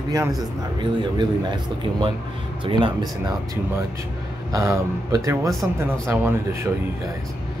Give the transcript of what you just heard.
To be honest, it's not really a really nice looking one, so you're not missing out too much. But there was something else I wanted to show you guys.